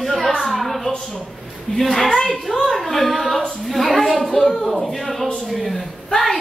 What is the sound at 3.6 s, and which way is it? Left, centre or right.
A woman's voice, centre.